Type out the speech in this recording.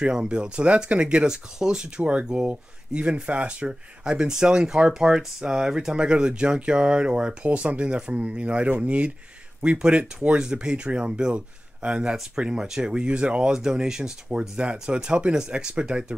Build. So that's going to get us closer to our goal even faster. I've been selling car parts every time I go to the junkyard or I pull something that from, you know, I don't need, we put it towards the Patreon build, and that's pretty much it. We use it all as donations towards that. So it's helping us expedite the